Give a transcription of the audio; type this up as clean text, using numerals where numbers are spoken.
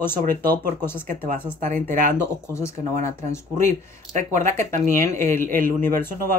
O sobre todo por cosas que te vas a estar enterando o cosas que no van a transcurrir. Recuerda que también el universo no va a